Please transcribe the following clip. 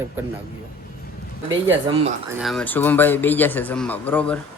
કરી નાખજો. બે ગયા જમવા અને અમારે શુભમભાઈ બે ગયા છે જમવા, બરોબર.